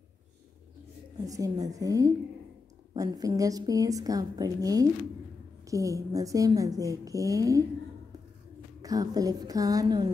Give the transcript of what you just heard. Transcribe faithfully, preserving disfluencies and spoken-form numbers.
मज़े मज़े, one finger space, काफ पढ़िए के, मज़े मज़े के। खाफ अलिफ खा, नून।